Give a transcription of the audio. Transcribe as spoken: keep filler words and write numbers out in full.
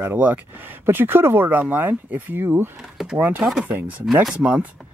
Out of luck. But you could have ordered online if you were on top of things. Next month,